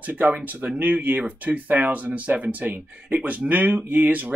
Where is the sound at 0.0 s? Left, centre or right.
Right.